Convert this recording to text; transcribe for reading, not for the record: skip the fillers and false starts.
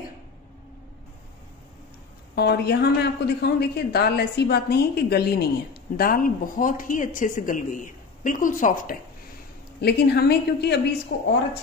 और यहाँ मैं आपको दिखाऊं, देखिए दाल ऐसी बात नहीं है कि गली नहीं है, दाल बहुत ही अच्छे से गल गई है, बिल्कुल सॉफ्ट है। लेकिन हमें क्योंकि अभी इसको और अच्छे